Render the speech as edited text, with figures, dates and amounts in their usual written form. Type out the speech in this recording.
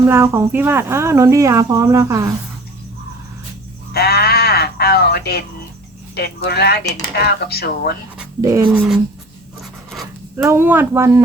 ลาวของพี่วาดอ้าวนนทิยาพร้อมแล้วค่ะ จ้า เอาเด่น เด่นบนล่างเด่น9กับ0 เด่น แล้วงวดวัน